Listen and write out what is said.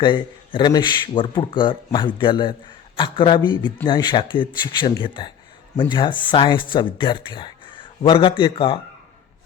कै. रमेश वरपुडकर महाविद्यालयात 11वी विज्ञान शाखेत शिक्षण घेत आहे. म्हणजे हा सायन्सचा विद्यार्थी आहे. वर्गात एका.